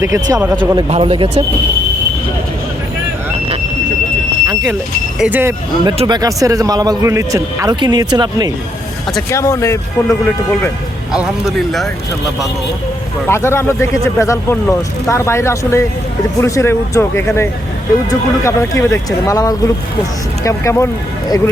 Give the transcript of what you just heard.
দেখেছি, আমার কাছে অনেক ভালো লেগেছে। আঙ্কেল, এই যে মেট্রো বেকার্সের এই যে মালামালগুলো নিচ্ছেন, আরও কি নিয়েছেন আপনি? আচ্ছা, কেমন এই পণ্যগুলো একটু বলবেন? আলহামদুলিল্লাহ, ইনশাল্লাহ ভালো। বাজারে আমরা দেখেছি ভেজাল পণ্য, তার বাইরে আসলে এই যে পুলিশের এই উদ্যোগ, এখানে এই উদ্যোগগুলোকে আপনারা কীভাবে দেখছেন? মালামালগুলো কেমন এগুলো?